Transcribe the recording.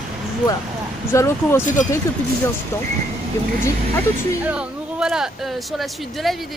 Voilà. Nous allons commencer dans quelques petits instants et on vous dit à tout de suite. Alors nous revoilà sur la suite de la vidéo.